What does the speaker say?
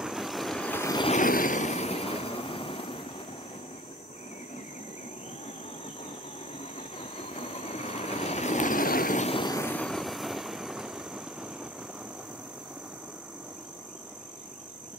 (no speech)